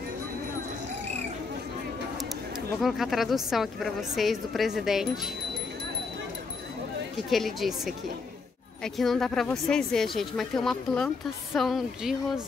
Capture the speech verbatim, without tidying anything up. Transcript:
Vou colocar a tradução aqui pra vocês do presidente. O que que ele disse aqui? É que não dá pra vocês verem, gente, mas tem uma plantação de roseiras.